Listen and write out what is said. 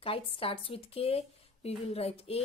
Kite starts with K. We will write A.